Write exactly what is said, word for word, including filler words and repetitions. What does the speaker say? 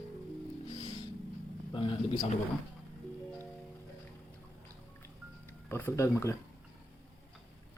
பாருங்க, இந்த பீஸ் சாப்பிட்டு பார்ப்போம். பர்ஃபெக்டாக இருக்கு மக்களே.